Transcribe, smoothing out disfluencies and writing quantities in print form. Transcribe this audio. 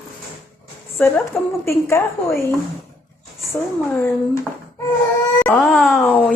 Sarap kamuting kahoy. Suman. Wow!